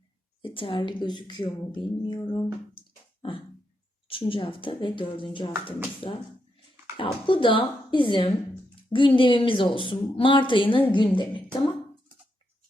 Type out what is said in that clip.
Yeterli gözüküyor mu bilmiyorum. Heh, üçüncü hafta ve dördüncü haftamızda. Ya bu da bizim gündemimiz olsun. Mart ayının gündemi. Tamam.